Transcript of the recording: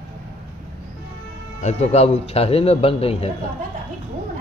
अरे तो का वो छहरे में बन रही है का?